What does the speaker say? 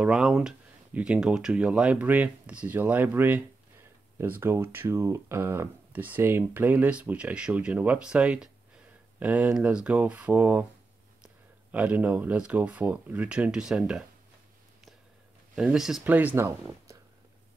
Around, you can go to your library. This is your library. Let's go to the same playlist which I showed you on the website, and let's go for, I don't know, let's go for Return to Sender, and this is plays now.